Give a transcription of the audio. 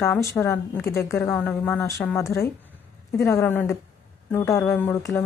రామేశ్వరానికి దగ్గరగా ఉన్న విమానాశ్రయం మధురై. ఇది నగరం నుండి 163 కిలోమీటర్ల.